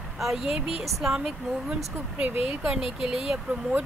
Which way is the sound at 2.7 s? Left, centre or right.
Centre.